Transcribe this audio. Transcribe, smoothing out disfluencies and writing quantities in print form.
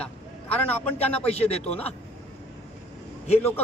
कारण आपण त्यांना पैसे देतो ना. हे लोक.